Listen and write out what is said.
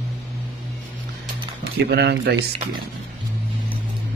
Okay pa na ng dry skin.